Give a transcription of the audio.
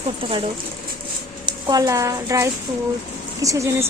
করতে পারো। কলা, ড্রাই ফ্রুট, কিছু জিনিস।